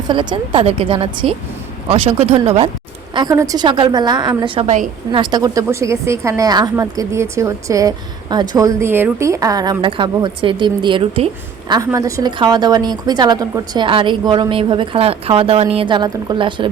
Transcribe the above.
ফেলেছেন তাদেরকে জানাচ্ছি অসংখ্য ধন্যবাদ। এখন হচ্ছে সকালবেলা, আমরা সবাই নাস্তা করতে বসে গেছি। এখানে আহমাদকে দিয়েছি হচ্ছে ঝোল দিয়ে রুটি, আর আমরা খাবো হচ্ছে ডিম দিয়ে রুটি। আহমাদ আসলে খাওয়া দাওয়া নিয়ে খুবই জ্বালাতন করছে, আর এই গরমে এইভাবে খাওয়া দাওয়া নিয়ে জ্বালাতন করলে আসলে